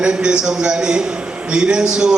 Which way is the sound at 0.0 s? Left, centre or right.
Centre.